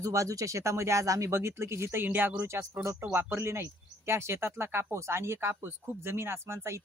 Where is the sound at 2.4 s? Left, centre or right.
Right.